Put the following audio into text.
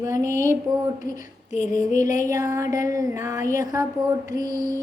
சிவனே போற்றி. திருவிளையாடல் நாயக போற்றி.